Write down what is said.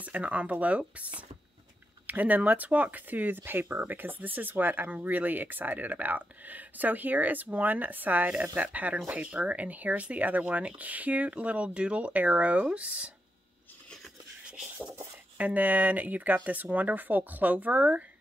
And envelopes. And then let's walk through the paper because this is what I'm really excited about. So here is one side of that pattern paper, and here's the other one. Cute little doodle arrows. And then you've got this wonderful clover.